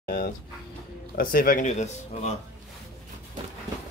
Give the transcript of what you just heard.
Let's see if I can do this. Hold on.